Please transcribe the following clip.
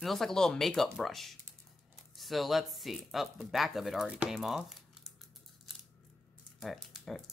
It looks like a little makeup brush. So let's see. Oh, the back of it already came off. All right, all right.